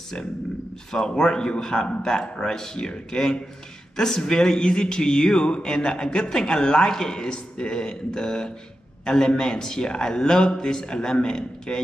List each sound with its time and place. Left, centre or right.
0.9 s a man's voice: centre